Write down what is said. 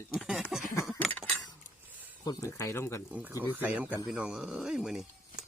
คนเป็นไข่ร่วมกันกิน ไข่น้ำกันพี่น้องเอ้ยมื้อนี้